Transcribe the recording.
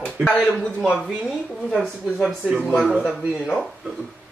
Pa rele m pou di m w ap vini, pou vin fè m sipriz, fè m sezi m pa konn t ap vini non.